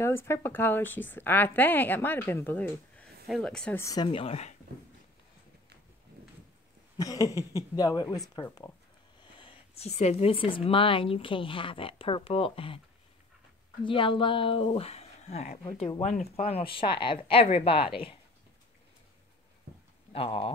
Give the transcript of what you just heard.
Goes purple collar. She's, I think it might have been blue. They look so similar. No, it was purple. She said, this is mine. You can't have it. Purple and yellow. All right, we'll do one final shot of everybody. Aw.